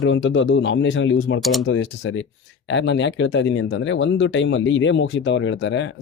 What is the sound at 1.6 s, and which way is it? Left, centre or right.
Speech, left.